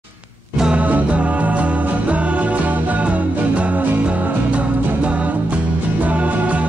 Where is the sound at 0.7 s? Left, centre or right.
Right.